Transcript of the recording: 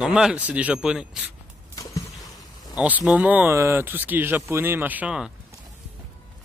Normal, c'est des japonais. En ce moment, tout ce qui est japonais, machin.